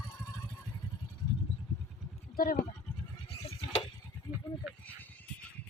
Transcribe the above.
उतर रे बाबा. उतर. उतर.